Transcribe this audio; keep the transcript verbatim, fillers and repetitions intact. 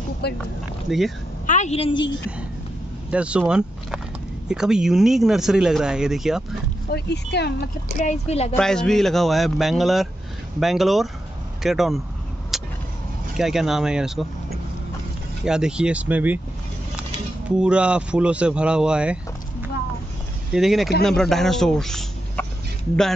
ऊपर देखिए। हाय हिरन जी। That's one. ये काफ़ी यूनिक नर्सरी लग रहा है, ये देखिए आप। और इसका मतलब प्राइस भी लगा प्राइस भी लगा हुआ है, बैंगलोर बैंगलोर क्रेटॉन, क्या क्या नाम है यार इसको। या देखिए इसमें भी पूरा फूलों से भरा हुआ है। ये देखिए ना कितना बड़ा डायनासोर्स।